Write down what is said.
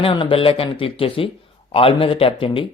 ఉన్న bell icon click చేసి all మీద ట్యాప్ చేయండి.